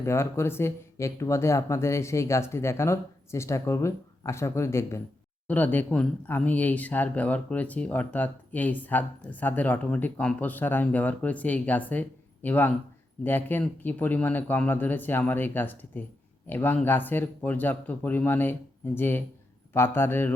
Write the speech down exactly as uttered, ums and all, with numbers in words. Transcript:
ব্যবহার করেছে। একটু বাদে আপনাদের সেই গাছটি দেখানোর চেষ্টা করব, আশা করি দেখবেন। বন্ধুরা দেখুন, আমি এই সার ব্যবহার করেছি, অর্থাৎ এই ছাদ ছাদের অটোমেটিক কম্পোস্ট সার আমি ব্যবহার করেছি এই গাছে। এবং দেখেন কি পরিমাণে কমলা ধরেছে আমার এই গাছটিতে, এবং গাছের পর্যাপ্ত পরিমাণে যে পাতার।